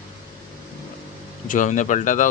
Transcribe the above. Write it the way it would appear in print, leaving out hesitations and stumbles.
जो हमने पलटा था।